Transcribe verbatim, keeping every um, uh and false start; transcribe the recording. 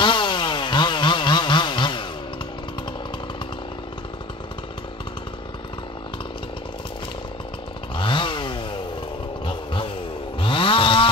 (no speech)